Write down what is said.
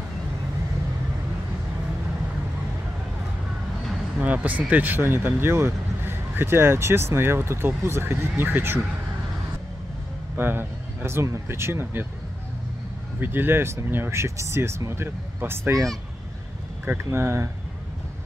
Ну, а посмотреть, что они там делают. Хотя, честно, я в эту толпу заходить не хочу. По разумным причинам я выделяюсь, на меня вообще все смотрят постоянно. Как на